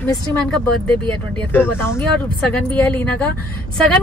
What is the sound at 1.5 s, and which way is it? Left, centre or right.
Speech, centre.